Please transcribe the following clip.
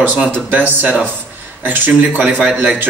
One of the best set of extremely qualified lecturers.